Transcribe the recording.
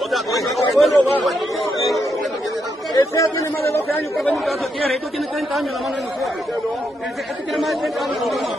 El SEA tiene más de 12 años que vende un pedazo de tierra. Esto tiene 30 años en la mano de nosotros. Esto tiene más de 30 años.